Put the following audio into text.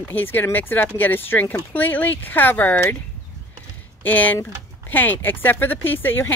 He's going to mix it up and get his string completely covered in paint, except for the piece that you